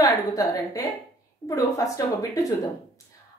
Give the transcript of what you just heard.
అడుగుతారంటే ఇప్పుడు ఫస్ట్ ఒక బిట్టు చూద్దాం.